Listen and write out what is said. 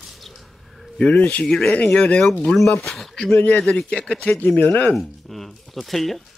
이런 식으로 해는 게 내가 물만 푹 주면 얘들이 깨끗해지면은 또 틀려?